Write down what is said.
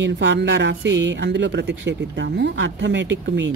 Formula రాసి అందులో ప్రతిక్షేపిద్దాము. Arithmetic mean.